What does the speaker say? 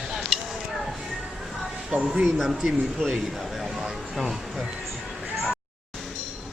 ตรงที่น้ำจิ้มมีถ้วยอีกนะไปเอามา อ๋อ